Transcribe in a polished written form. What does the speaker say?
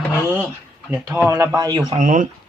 นี้เดี๋ยวท่อระบายอยู่ฝั่งนู้น